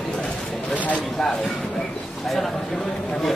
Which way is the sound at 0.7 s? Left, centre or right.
Left.